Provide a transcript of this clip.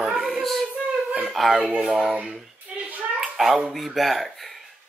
And I will be back.